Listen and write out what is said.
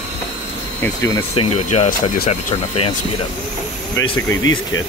It's doing its thing to adjust. I just had to turn the fan speed up. Basically, these kits.